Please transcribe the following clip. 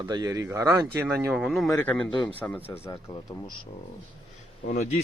Дає рік гарантії на нього. Ну, ми рекомендуємо саме це зеркало, тому що воно дійсно.